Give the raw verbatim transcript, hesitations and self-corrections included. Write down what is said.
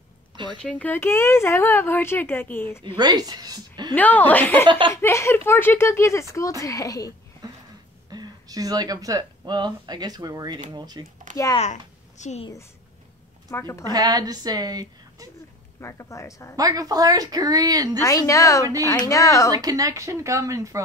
Fortune cookies? I want fortune cookies. You racist! No! They had fortune cookies at school today. She's like upset. Well, I guess we were eating mochi. Yeah. Cheese. Markiplier. You had to say. Markiplier's hot. Markiplier's Korean. This I is Japanese. know, I know. Where is the connection coming from?